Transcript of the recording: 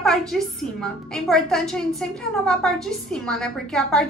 A parte de cima. É importante a gente sempre renovar a parte de cima, né? Porque a parte